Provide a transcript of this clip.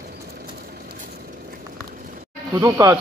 구독과